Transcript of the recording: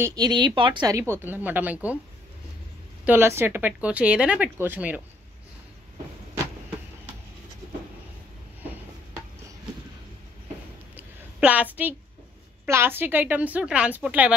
ఇది ఈ పాట్ సరిపోతుంది అనమాట మీకు. తులసి చెట్టు పెట్టుకోవచ్చు, ఏదైనా పెట్టుకోవచ్చు మీరు. Plastic items ట్రాన్స్పోర్ట్లో.